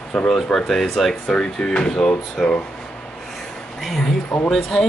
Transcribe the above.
It's my brother's birthday. He's like 32 years old, so. Man, he's old as hell.